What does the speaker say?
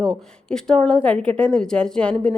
ഇഷ്ടമുള്ളത് കഴിക്കട്ടെ എന്ന് വിചാരിച്ചു. ഞാനും പിന്നെ.